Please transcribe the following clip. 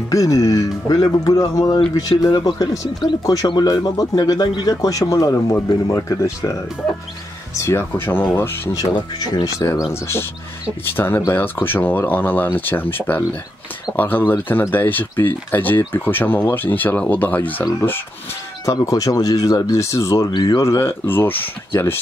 Beni böyle bu bırakmalar şeylere bak hele sen, benim koşamalarıma bak, ne kadar güzel koşamalarım var benim arkadaşlar. Siyah koşama var. İnşallah küçük enişteye benzer. İki tane beyaz koşama var. Analarını çekmiş belli. Arkada da bir tane değişik bir acayip bir koşama var. İnşallah o daha güzel olur. Tabi koşama civcivler bilirsiniz zor büyüyor ve zor gelişiyor.